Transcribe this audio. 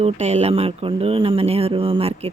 ಊಟ ಎಲ್ಲ ಮಾಡಿಕೊಂಡು ನಮ್ಮ ಮನೆಯವರು ಮಾರ್ಕೆಟ್.